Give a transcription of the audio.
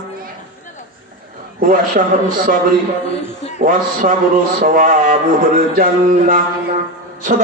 হুয়া শাহরুস সাবরি ওয়াস সাবরু সাওয়াবুহুল জান্নাহ।